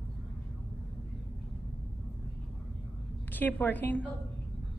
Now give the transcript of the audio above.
Keep working. Oh.